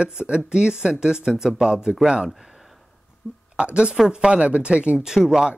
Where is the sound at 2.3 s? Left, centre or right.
Centre.